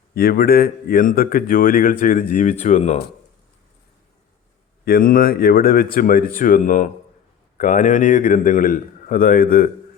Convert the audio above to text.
എവിടെ എന്തൊക്കെ ജോലികൾ ചെയ്ത് ജീവിച്ചുവെന്നോ എന്ന് എവിടെ വെച്ച് മരിച്ചുവെന്നോ കാനോനിക ഗ്രന്ഥങ്ങളിൽ, അതായത്